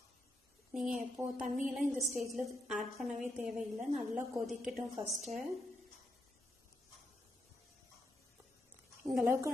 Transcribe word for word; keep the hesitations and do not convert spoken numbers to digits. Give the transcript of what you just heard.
நீங்கள் எப்போது தண்ணியெல்லாம் இந்த ஸ்டேஜில் ஆட் பண்ணவே தேவையில்லை. நல்லா கொதிக்கட்டும் ஃபஸ்ட்டு. இந்த அளவுக்கு.